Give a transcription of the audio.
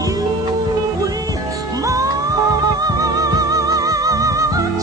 You with.